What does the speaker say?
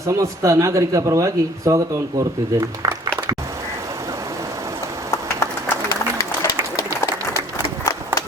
ಸಮಸ್ತ ನಾಗರಿಕ ಪರವಾಗಿ ಸ್ವಾಗತವನ್ನು ಕೋರುತ್ತಿದ್ದೇನೆ.